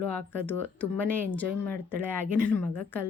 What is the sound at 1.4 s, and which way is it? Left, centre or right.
Speech, right.